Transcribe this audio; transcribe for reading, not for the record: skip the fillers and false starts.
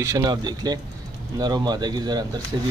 आप देख लें नर और मादा की ज़रा अंदर से भी।